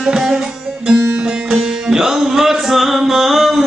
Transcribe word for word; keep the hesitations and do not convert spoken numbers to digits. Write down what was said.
Yalvarsam.